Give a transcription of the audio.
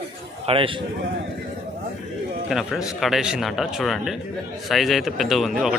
కడేసి. ఓకేనా ఫ్రెండ్స్, కడేసిందంట. చూడండి, సైజ్ అయితే పెద్దగా ఉంది.